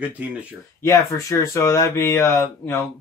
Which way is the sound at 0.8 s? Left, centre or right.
Left.